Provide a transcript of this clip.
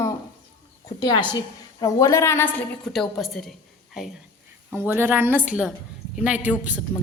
खुटे अशी ओलं रान असलं की खुट्या उपसते रे, हाय का? ओलं रान नसलं की नाही ते उपसत मग.